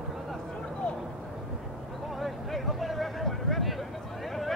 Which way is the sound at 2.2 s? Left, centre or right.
Centre.